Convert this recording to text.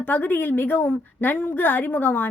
பகுதியில் மிகவும் நன்கு அறிமுகமான.